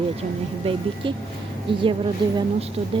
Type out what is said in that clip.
У них бейбіки, євро 99.